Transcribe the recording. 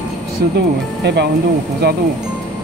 湿度、黑板温度、辐照度。